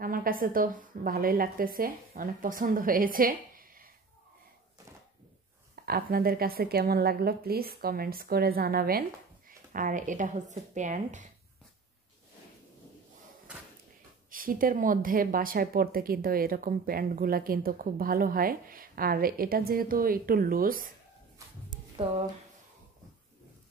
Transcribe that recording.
আমার কাছে তো ভালোই লাগতেছে, অনেক পছন্দ হয়েছে। আপনাদের কাছে কেমন লাগলো প্লিজ কমেন্টস করে জানাবেন। আর এটা হচ্ছে প্যান্ট। শীতের মধ্যে বাসায় পরতে কিন্তু এরকম প্যান্টগুলা কিন্তু খুব ভালো হয়। আর এটা যেহেতু একটু লুজ, তো।